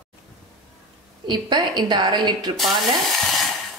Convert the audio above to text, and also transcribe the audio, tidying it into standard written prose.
இப்போ இந்த 1/2 லிட்டர் பாலை